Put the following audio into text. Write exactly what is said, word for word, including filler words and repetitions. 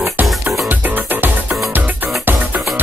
(no speech)